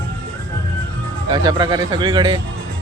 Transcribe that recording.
अशा प्रकारे सगळीकडे.